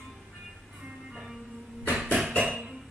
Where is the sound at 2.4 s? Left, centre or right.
Centre.